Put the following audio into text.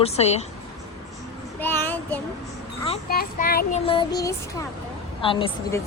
Bursa'yı? Beğendim. Arkadaşlar, anneme birisi kaldı. Annesi bir de.